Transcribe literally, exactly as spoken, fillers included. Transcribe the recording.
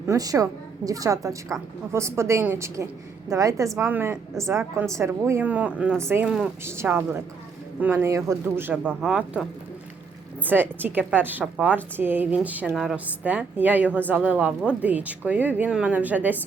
Ну що, дівчаточка, господиночки, давайте з вами законсервуємо на зиму щавлик. У мене його дуже багато. Це тільки перша партія, і він ще наросте. Я його залила водичкою. Він у мене вже десь.